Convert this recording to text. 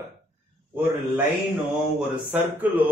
ஒரு லைனோ ஒரு சர்க்கிளோ.